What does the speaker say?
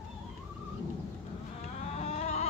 (no speech)